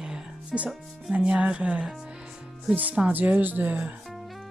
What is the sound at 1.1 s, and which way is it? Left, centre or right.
Speech, right.